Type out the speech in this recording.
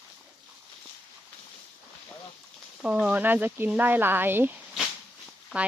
ก็น่าจะกินได้หลาย